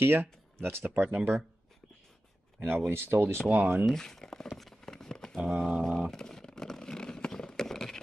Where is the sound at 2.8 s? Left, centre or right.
Right.